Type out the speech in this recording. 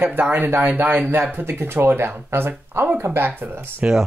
Kept dying and dying and dying, and then I put the controller down. I was like, I'm gonna come back to this. Yeah.